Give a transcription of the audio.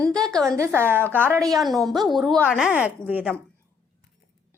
இந்த வந்து காரடையான் நோன்பு உருவான விதம்.